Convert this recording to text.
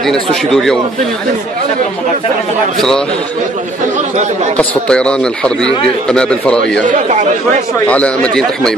الذين استشهدوا اليوم إثر قصف الطيران الحربي بقنابل فراغية على مدينة حميمة.